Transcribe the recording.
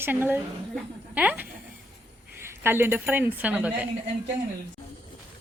ഞങ്ങള് കല്ലുന്റെ ഫ്രണ്ട്സ് ആണ് അതൊക്കെ. എനിക്കങ്ങനെ.